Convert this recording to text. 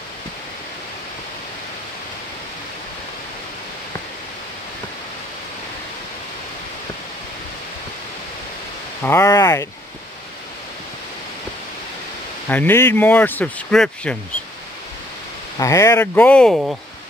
All right. I need more subscriptions. I had a goal.